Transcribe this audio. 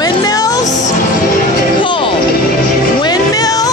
Windmills, pull. Windmill.